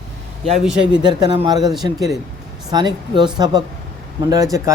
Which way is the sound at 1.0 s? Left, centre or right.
Centre.